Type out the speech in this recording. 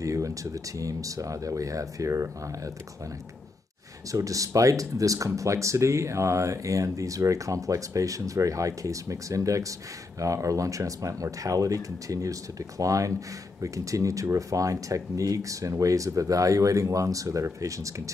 You and to the teams that we have here at the clinic. So despite this complexity and these very complex patients, very high case mix index, our lung transplant mortality continues to decline. We continue to refine techniques and ways of evaluating lungs so that our patients continue.